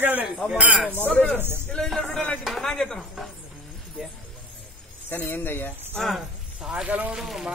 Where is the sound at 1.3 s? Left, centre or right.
Right.